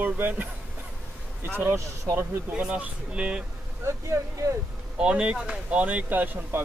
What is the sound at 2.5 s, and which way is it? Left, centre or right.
Speech, centre.